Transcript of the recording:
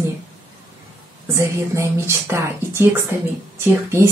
«Заветная мечта» и текстами тех песен.